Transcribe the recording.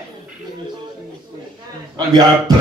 And we are.